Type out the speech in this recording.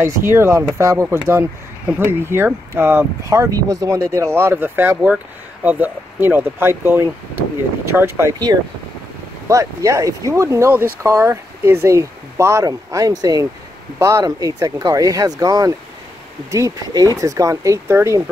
Here, a lot of the fab work was done completely here. Harvey was the one that did a lot of the fab work of the, you know, the pipe going, the charge pipe here. But yeah, if you wouldn't know, this car is a bottom, I am saying bottom 8-second car. It has gone deep 8, has gone 8:30 in.